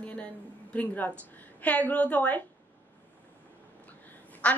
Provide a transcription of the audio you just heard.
Onion and Bhringraj hair growth oil.